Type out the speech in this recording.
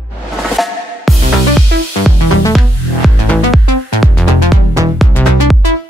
(no speech)